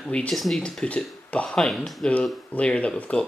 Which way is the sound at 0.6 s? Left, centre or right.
Centre.